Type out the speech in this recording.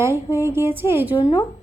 হয়ে গিয়েছে, এই জন্য।